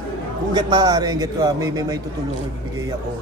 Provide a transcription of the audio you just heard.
Kung hangga't maaari, hangga't may tutulong ko, ibibigay ako.